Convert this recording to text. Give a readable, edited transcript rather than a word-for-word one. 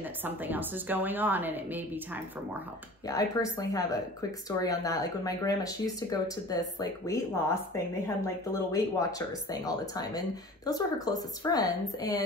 That something else is going on and it may be time for more help. Yeah, I personally have a quick story on that. Like when my grandma, she used to go to this like weight loss thing. They had like the little Weight Watchers thing all the time. And those were her closest friends. And